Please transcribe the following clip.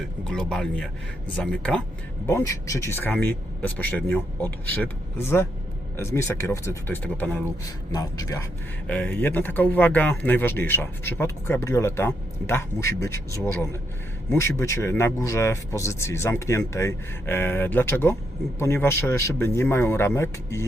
Globalnie zamyka, bądź przyciskami bezpośrednio od szyb z miejsca kierowcy, tutaj z tego panelu na drzwiach. Jedna taka uwaga, najważniejsza. W przypadku kabrioleta dach musi być złożony. Musi być na górze w pozycji zamkniętej. Dlaczego? Ponieważ szyby nie mają ramek i